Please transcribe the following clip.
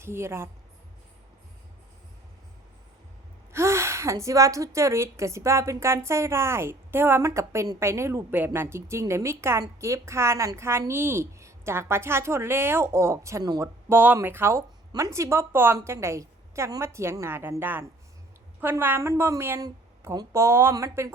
ที่รัฐ หันสิว่าทุจริตก็สิว่าเป็นการใส่ร้าย แต่ว่ามันก็เป็นไปในรูปแบบนั้นจริงๆ ได้มีการเก็บค่านั้นค่านี้จากประชาชนแล้วออกโฉนดปลอมให้เขา มันสิบ่ปลอมจั่งใด จั่งมาเถียงหน้าด้านๆ เพิ่นว่ามันบ่แม่นของปลอม มันเป็น